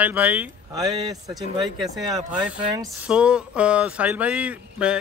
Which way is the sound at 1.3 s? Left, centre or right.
Centre.